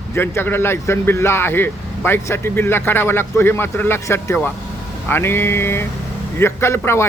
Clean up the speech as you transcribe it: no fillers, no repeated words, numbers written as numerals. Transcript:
ज्यांच्याकडे लायसन बिल्ला आहे, बाईकसाठी बिल्ला काढावा लागतो हे मात्र लक्षात ठेवा. आणि एकल प्रवास.